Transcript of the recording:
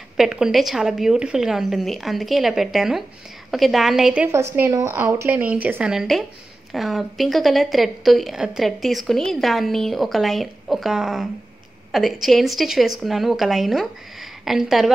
పెట్టుకుంటే చాలా బ్యూటిఫుల్గా ఉంటుంది, అందుకే ఇలా పెట్టాను. ఓకే, దాన్ని అయితే ఫస్ట్ నేను అవుట్లైన్ ఏం చేశానంటే pink colour thread తీసుకుని దాన్ని ఒక లైన్, ఒక అదే చైన్ స్టిచ్ వేసుకున్నాను ఒక లైను. అండ్ తర్వాత.